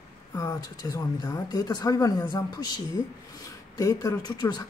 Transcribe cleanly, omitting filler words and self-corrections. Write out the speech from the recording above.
아, 죄송합니다. 데이터 삽입하는 연산 push, 데이터를 추출 삭.